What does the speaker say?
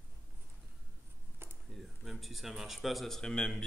Même si ça marche pas, ça serait même bien.